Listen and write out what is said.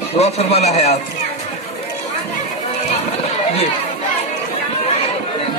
दुआ फरमाना है आप जी।